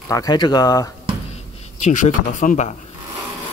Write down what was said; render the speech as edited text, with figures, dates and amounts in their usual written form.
打开这个进水口的封板。